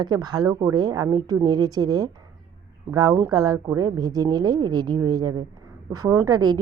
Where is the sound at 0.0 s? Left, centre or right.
Centre.